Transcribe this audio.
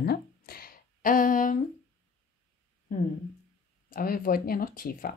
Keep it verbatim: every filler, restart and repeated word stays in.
Ne? Ähm, hm. Aber wir wollten ja noch tiefer.